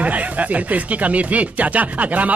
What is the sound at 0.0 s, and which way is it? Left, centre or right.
Speech, right.